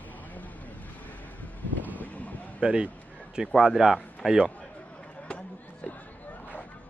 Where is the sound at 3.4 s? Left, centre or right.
Centre.